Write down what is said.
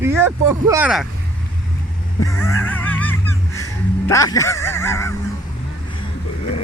Je po okularach. Tak.